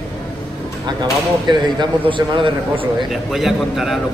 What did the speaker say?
Acabamos que necesitamos 2 semanas de reposo, ¿eh? Después ya contará lo